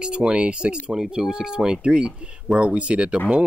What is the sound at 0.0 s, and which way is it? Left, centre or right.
Speech, centre.